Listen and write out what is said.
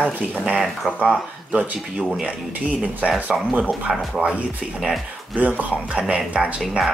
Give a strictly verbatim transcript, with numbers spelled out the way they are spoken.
สิบสี่ คะแนน แล้วก็ตัว จี พี ยู เนี่ยอยู่ที่ หนึ่งแสนสองหมื่นหกพันหกร้อยยี่สิบสี่ คะแนน เรื่องของคะแนนการใช้งาน